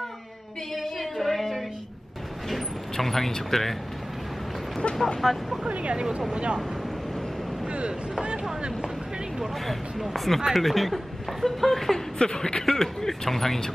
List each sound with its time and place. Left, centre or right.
0.8 s a sound: centre
3.4 s speech: centre
4.8 s speech: left
5.2 s speech: centre
5.7 s speech: right
6.3 s speech: right
7.6 s speech: right
9.7 s speech: centre
12.2 s speech: left
12.6 s speech: centre